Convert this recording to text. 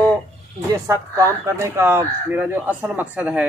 ये सब काम करने का मेरा जो असल मकसद है।